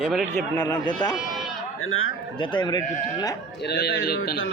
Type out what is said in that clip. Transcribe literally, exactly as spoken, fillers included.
ఏం రేట్ చెప్తున్నారు నా జత? జత ఏం రేట్ చెప్తున్నా? ఇరవై ఒకటి చెప్తాను.